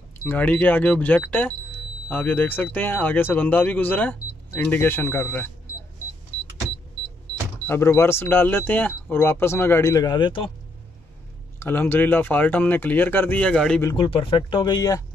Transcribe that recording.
गाड़ी के आगे ऑब्जेक्ट है, आप ये देख सकते हैं, आगे से बंदा भी गुजरा है, इंडिकेशन कर रहा है। अब रिवर्स डाल लेते हैं और वापस मैं गाड़ी लगा देता हूँ। अल्हम्दुलिल्लाह फॉल्ट हमने क्लियर कर दी है, गाड़ी बिल्कुल परफेक्ट हो गई है।